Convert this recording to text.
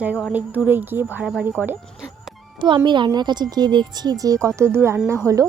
জায়গা অনেক দূরে গিয়ে ভাড়াভাড়ি করে। তো আমি রান্নার কাছে গিয়ে দেখছি যে কত দূর রান্না হলো।